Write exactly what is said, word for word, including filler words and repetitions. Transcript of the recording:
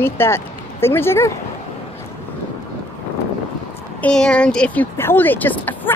That thingamajigger. And if you hold it just a fraction